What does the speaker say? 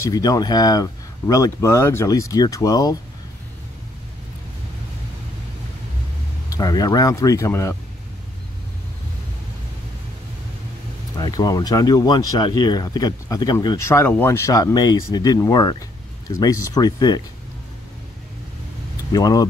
If you don't have Relic Bugs, or at least Gear 12. All right, we got round 3 coming up. All right, come on, we're trying to do a one-shot here. I think I'm going to try to one-shot Mace, and it didn't work because Mace is pretty thick. You want to know the